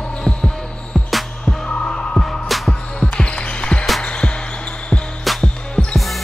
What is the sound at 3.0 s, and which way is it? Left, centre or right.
Basketball bounce, centre.